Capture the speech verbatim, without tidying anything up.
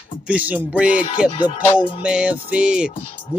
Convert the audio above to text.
Fish and bread kept the poor man fed.